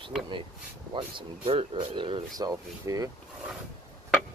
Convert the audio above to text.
Let me wipe some dirt right there that's off of here.